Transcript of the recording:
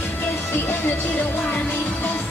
Get the energy to wire me.